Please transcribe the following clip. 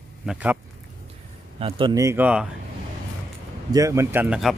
นะครับ ต้นนี้ก็ เยอะเหมือนกันนะครับ